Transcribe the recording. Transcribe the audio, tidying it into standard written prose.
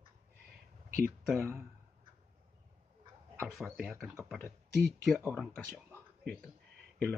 Kita Al-Fatihahkan kepada tiga orang kasih Allah, yaitu ila.